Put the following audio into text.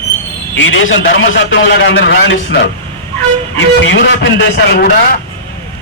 ఈ దేశం ధర్మసత్రంలాగా అందరూ రాణిస్తున్నారు. ఇప్పుడు యూరోపియన్ దేశాలు కూడా.